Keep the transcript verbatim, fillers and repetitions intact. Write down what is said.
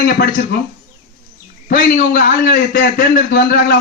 படிச்சிருக்கும். போய் நீங்க உங்க ஆளுங்களை தே- தேர்ந்தெடுத்து வந்துறாங்களா?